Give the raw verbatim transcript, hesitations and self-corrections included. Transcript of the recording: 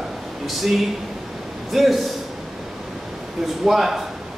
You see, this is what